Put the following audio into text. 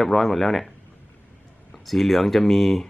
ยบร้อยหมดแล้วเนี่ย สีเหลืองจะมี